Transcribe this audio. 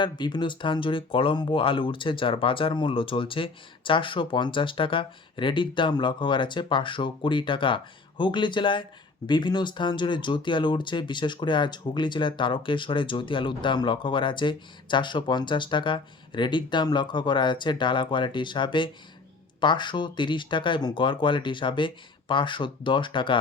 বিভিন্ন স্থান জুড়ে কলম্বো আলু উঠছে, যার বাজার মূল্য চলছে 450 টাকা, রেডির দাম লক্ষ্য করা যাচ্ছে 520 টাকা। হুগলি জেলায় বিভিন্ন স্থান জুড়ে জ্যোতি আলু উঠছে, বিশেষ করে আজ হুগলি জেলার তারকেশ্বরে জ্যোতি আলুর দাম লক্ষ্য করা আছে 450 টাকা, রেডির দাম লক্ষ্য করা যাচ্ছে ডালা কোয়ালিটি হিসাবে 530 টাকা এবং গড় কোয়ালিটি হিসাবে 510 টাকা।